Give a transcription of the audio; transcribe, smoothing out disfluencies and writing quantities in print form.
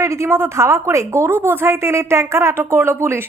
রীতিমতো ধাওয়া করে গরু বোঝাই তেলের ট্যাঙ্কার আটক করল পুলিশ।